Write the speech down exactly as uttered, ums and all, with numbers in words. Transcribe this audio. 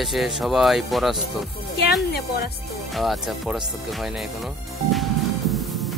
সবাই পরাস্ত। কেমনে পরাস্ত? ও আচ্ছা, পরাস্ত কেউ হয় না এখনো।